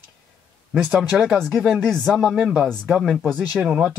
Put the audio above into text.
Mr. Mucheleka has given these ZAMA members government position on what